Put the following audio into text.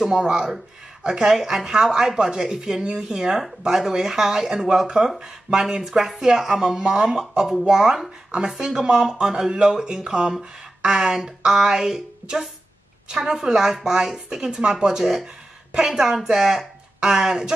Tomorrow. Okay, and how I budget. If you're new here, by the way, hi and welcome. My name's Gracia. I'm a mom of one. I'm a single mom on a low income, and I just channel through life by sticking to my budget, paying down debt, and just